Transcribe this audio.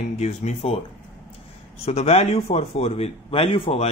Gives me 4. So the value for y